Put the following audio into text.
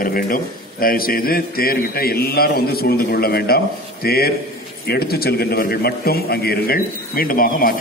வேண்டும். தயவு செய்து தேர்கிட்ட எல்லாரும் வந்து சூழ்ந்து கொள்ள வேண்டாம். தேர் எடுத்துச் செல்கின்றவர்கள் மட்டும் அங்கே இருங்கள். மீண்டுமாக மாற்றி.